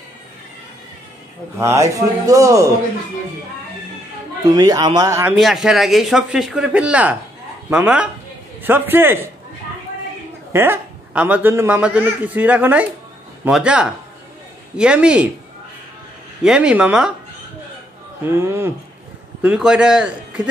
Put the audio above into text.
High শুদ্ধ, তুমি আমি আসার আগেই সব শেষ করে ফেললা মামা, সব শেষ। হ্যাঁ, আমার জন্য মামার জন্য কিছুই রাখো নাই। মজা, ইয়ামি ইয়ামি মামা। তুমি কয়টা খেতে?